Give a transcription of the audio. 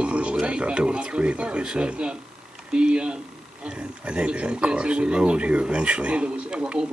I thought there were three, like I said. And I think they're going to cross the road here eventually.